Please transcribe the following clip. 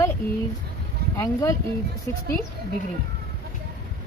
Angle is 60 degree.